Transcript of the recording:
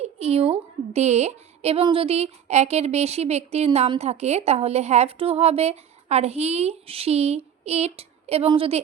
you, দে এবং যদি একের বেশি ব্যক্তির নাম থাকে তাহলে have to হবে। আর he, she, ইট এবং যদি